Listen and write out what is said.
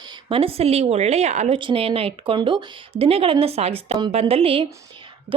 ಮನಸ್ಸಲ್ಲಿ ಒಳ್ಳೆಯ ಆಲೋಚನೆಯನ್ನು ಇಟ್ಕೊಂಡು ದಿನಗಳನ್ನು ಸಾಗಿಸ್ತಾ ಬಂದಲ್ಲಿ.